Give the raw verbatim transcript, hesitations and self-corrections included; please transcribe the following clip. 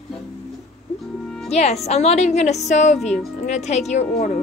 Yes, I'm not even gonna serve you. I'm gonna take your order.